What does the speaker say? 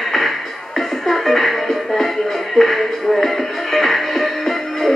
Stop lying about your big break.